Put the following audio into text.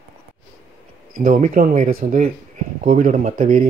இந்த omicron virus வந்து கோவிடோட மற்ற வேரியன்ட்.